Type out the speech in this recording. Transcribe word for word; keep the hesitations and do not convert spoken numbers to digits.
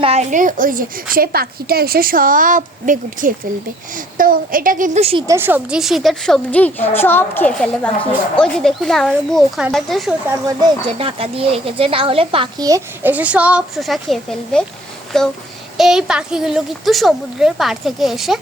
নাহলে ওই যে সেই পাখিটা এসে সব বেগুন খেয়ে ফেলবে। তো এটা কিন্তু শীতের সবজি, শীতের সবজি সব খেয়ে ফেলে পাখি। ওই যে দেখুন আমার আম্মু ওখানে শসার মধ্যে যে ঢাকা দিয়ে রেখেছে, না হলে পাখি এসে সব শসা খেয়ে ফেলবে। তো এই পাখিগুলো কিন্তু সমুদ্রের পাড় থেকে এসে।